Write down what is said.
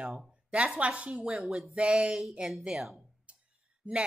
That's why she went with they and them.